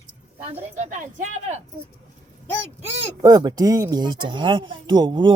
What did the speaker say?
કામરીન તો ચાલશે હવે. ઓય બટી, બે જા તું અવળો.